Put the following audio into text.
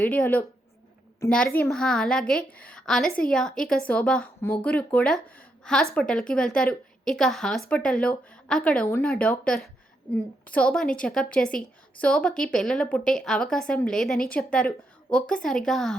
వీడియోలో నరసింహ అలాగే అనసూయ ఇక శోభ ముగ్గురు కూడా హాస్పిటల్కి వెళ్తారు. ఇక హాస్పిటల్లో అక్కడ ఉన్న డాక్టర్ శోభని చెకప్ చేసి శోభకి పిల్లలు పుట్టే అవకాశం లేదని చెప్తారు. ఒక్కసారిగా.